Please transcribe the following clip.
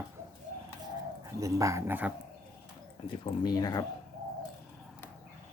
เหรียญบาทนะครับ อันที่ผมมีนะครับ